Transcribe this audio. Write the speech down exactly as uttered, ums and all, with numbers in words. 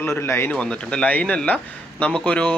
ഒരു ലൈൻ വന്നിട്ടുണ്ട്. ലൈനല്ല, നമുക്കൊരു.